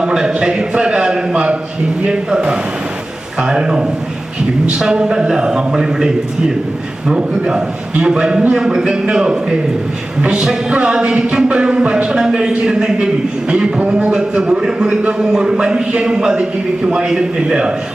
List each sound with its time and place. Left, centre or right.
0.0 s a sound: centre
2.0 s a man's voice: centre
3.4 s music: centre
7.1 s music: centre
13.7 s a man's voice: right
14.6 s music: centre